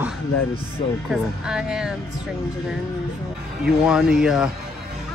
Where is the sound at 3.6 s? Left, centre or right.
Centre.